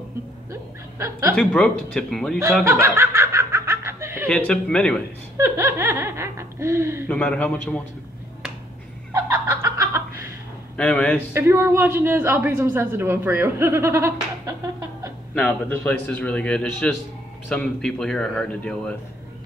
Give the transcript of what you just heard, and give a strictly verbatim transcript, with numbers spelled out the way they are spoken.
I'm too broke to tip him. What are you talking about? I can't tip him anyways. No matter how much I want to. Anyways. If you are watching this, I'll beat some sense into him for you. No, but this place is really good. It's just some of the people here are hard to deal with.